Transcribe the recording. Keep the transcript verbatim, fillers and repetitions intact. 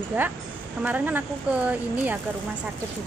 Juga kemarin kan aku ke ini ya, ke rumah sakit juga.